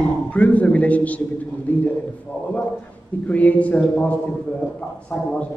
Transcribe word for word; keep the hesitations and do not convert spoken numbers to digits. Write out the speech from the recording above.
It improves the relationship between the leader and the follower. It creates a positive uh, psychological.